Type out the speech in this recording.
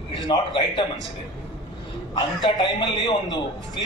It is not right time ಅನ್ಸಿದೆ. ಅಂತ ಟೈಮಲ್ಲಿ ಒಂದು ಫೀಲ್.